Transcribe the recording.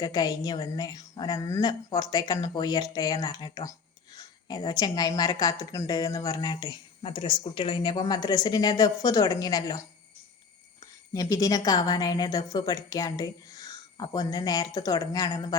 ഒക്കെ കഴിഞ്ഞ് വന്ന് ഓനൊന്ന് പുറത്തേക്കൊന്ന് പോയി വരട്ടെ എന്ന് പറഞ്ഞിട്ടോ. ഏതോ ചെങ്ങായിമാരെ കാത്തിക്കുന്നുണ്ട് എന്ന് പറഞ്ഞിട്ട് മദ്രസ് കുട്ടികൾ. പിന്നെ ഇപ്പോൾ മദ്രസിൽ ദഫ് തുടങ്ങിണല്ലോ, നബിദിനൊക്കെ ആവാനായിനെ ദഫ് പഠിക്കാണ്ട്. അപ്പോൾ ഒന്ന് നേരത്തെ തുടങ്ങുകയാണെന്ന്.